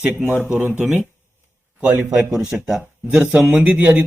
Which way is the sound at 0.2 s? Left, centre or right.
Right.